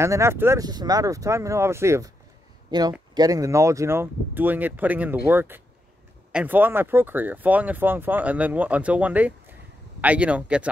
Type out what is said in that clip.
And then after that, it's just a matter of time, you know, obviously of, you know, getting the knowledge, you know, doing it, putting in the work, and following my pro career, following it, following, following, and then until one day, I, you know, get to